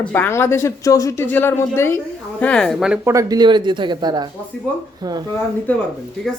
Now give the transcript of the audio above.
বাংলাদেশের 64 জেলার মধ্যেই, হ্যাঁ, মানে প্রোডাক্ট ডেলিভারি দিয়ে থাকে তারা। পসিবল, আপনারা নিতে পারবেন, ঠিক আছে।